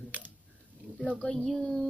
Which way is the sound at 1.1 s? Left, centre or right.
Centre.